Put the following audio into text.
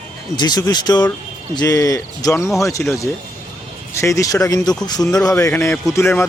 যীশুখ্রিস্টর যে জন্ম হয়েছিল যে সেই দৃশ্যটা কিন্তু খুব সুন্দরভাবে এখানে পুতুলের মাধ্যমে।